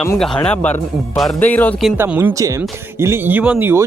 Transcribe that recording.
ನಮ್ಗೆ ಹಣ ಬರದೇ ಇರೋದಕ್ಕಿಂತ ಮುಂಚೆ ಇಲ್ಲಿ ಈ ಒಂದು.